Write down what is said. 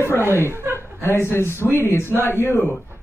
Differently. And I said, sweetie, it's not you.